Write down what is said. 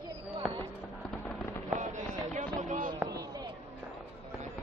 Siamo dopo.